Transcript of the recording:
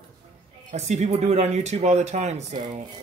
I see people do it on YouTube all the time, so.